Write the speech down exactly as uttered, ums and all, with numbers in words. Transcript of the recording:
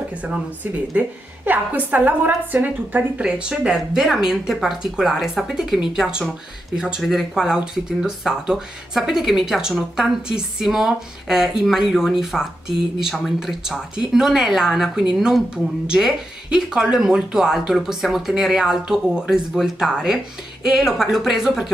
Perché sennò non si vede, e ha questa lavorazione tutta di trecce ed è veramente particolare. Sapete che mi piacciono, vi faccio vedere qua l'outfit indossato, sapete che mi piacciono tantissimo eh, i maglioni fatti, diciamo, intrecciati. Non è lana, quindi non punge, il collo è molto alto, lo possiamo tenere alto o risvoltare, e l'ho preso perché